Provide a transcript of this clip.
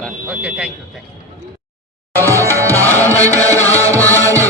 Okay, thank you, thank you.